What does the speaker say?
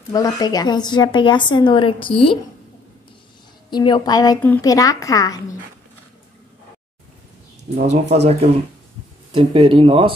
Vou lá pegar. Gente, já peguei a cenoura aqui. E meu pai vai temperar a carne. Nós vamos fazer aquele temperinho nosso.